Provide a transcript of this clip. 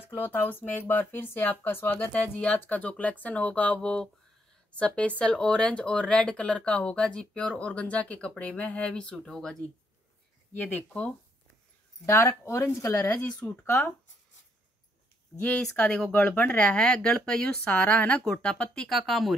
Cloth house में एक बार फिर से आपका स्वागत है जी। आज का जो कलेक्शन होगा वो स्पेशल ऑरेंज और रेड कलर का होगा जी। प्योर ऑर्गेंजा के कपड़े में हैवी सूट होगा जी। ये देखो dark orange colour है जी सूट का। ये इसका देखो गल बन रहा है, गल पे यो सारा है ना गोटा पत्ती का काम हो।